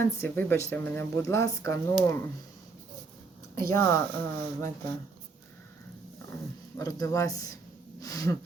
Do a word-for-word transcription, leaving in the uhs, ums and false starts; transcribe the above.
Вибачте мене, будь ласка, ну я, е, знаєте, родилась.